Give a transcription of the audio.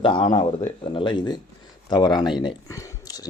ஆனா வருது. அதனால் இது தவறான இணை.